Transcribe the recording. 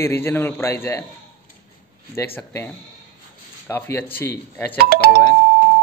Reasonable price है, देख सकते हैं काफ़ी अच्छी HF का हुआ है।